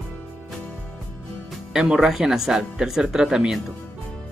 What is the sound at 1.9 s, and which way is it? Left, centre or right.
Speech, centre.